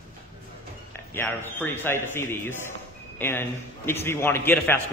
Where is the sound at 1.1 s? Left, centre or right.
Centre.